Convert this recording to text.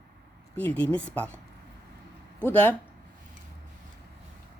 Bildiğimiz bal. Bu da.